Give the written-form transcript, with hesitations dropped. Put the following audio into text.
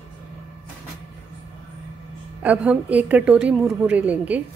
अब हम एक कटोरी मुरमुरे लेंगे।